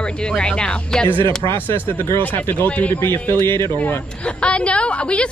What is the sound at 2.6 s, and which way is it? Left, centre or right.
Speech, left.